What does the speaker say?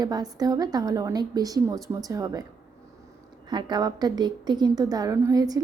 ভাজতে হবে, তাহলে অনেক বেশি মুচমুচে হবে। আর কাবাবটা দেখতে কিন্তু দারুণ হয়েছিল।